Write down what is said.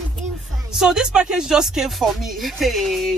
So this package just came for me. Hey.